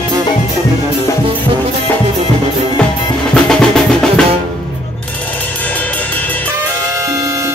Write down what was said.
(no speech)